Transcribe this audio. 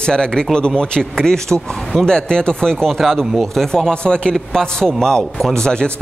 Agrícola do Monte Cristo, um detento foi encontrado morto. A informação é que ele passou mal quando os agentes